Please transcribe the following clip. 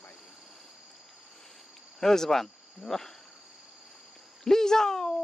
ហើយសបានលីសោ។